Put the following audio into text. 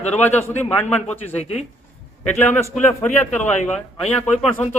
દરવાજા સુધી માંડ માંડ પહોંચી શકી. એટલે અમે સ્કૂલે ફરિયાદ કરવા આવ્યા. અહીંયા કોઈ પણ સંતોષ.